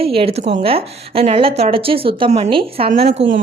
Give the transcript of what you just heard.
எடுத்துக்கோங்க. அது நல்லா தொடச்சி சுத்தம் பண்ணி சந்தன குங்குமம்.